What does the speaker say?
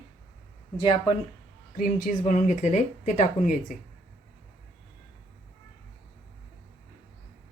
जे आपण cream cheese बनवून घेतलेले ते टाकून घ्यायचे.